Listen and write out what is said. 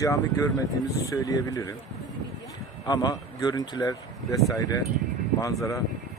Cami görmediğimizi söyleyebilirim. Ama görüntüler vesaire, manzara.